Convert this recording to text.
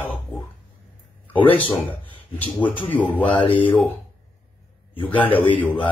Waggulu, olw'ensonga nti wetuli olwaleero, Uganda weeri.